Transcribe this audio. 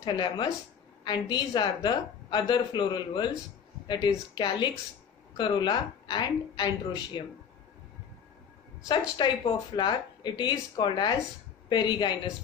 Thalamus, and these are the other floral whorls, that is calyx, corolla and androecium. Such type of flower, it is called as perigynous